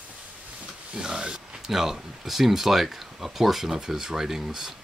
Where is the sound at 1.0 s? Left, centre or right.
Right.